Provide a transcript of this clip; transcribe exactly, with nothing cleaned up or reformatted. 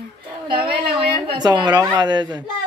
La vela voy a hacer. Son bromas de ese.